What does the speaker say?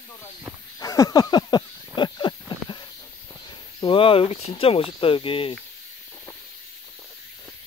와, 여기 진짜 멋있다, 여기.